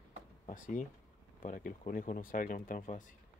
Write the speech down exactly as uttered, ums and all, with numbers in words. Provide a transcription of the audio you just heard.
Así, para que los conejos no salgan tan fácil.